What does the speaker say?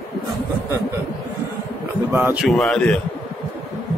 That's the bathroom right there.